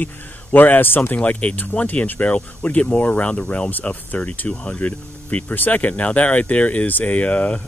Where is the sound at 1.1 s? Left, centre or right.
Left.